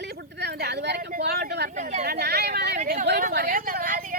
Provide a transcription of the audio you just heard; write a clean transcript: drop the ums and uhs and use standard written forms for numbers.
எழுதி கொடுத்துட்டு வந்து அது வரைக்கும் போகட்டும் வரட்டும். நான் நியாயமா தான் விட்டேன், போயிட்டு போறேன்.